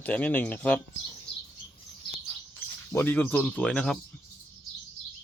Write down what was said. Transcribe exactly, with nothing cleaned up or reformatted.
แสงนิดหนึ่งนะครับ body คอนโซลสวยนะครับ